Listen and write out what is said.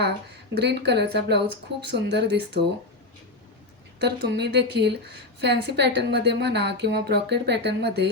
Green कलरचा blouse खूप सुंदर दिसतो. तर तुम्ही देखील फॅन्सी पॅटर्नमध्ये म्हणा किंवा ब्रॉकेट पॅटर्नमध्ये.